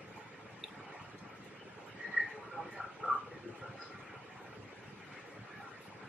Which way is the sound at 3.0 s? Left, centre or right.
Right.